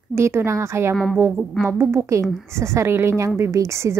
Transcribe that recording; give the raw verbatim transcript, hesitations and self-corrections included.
Dito na nga kaya mabubuking sa sarili niyang bibig si